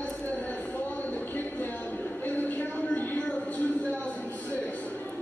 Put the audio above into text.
That had fought in the kickdown in the calendar year of 2006.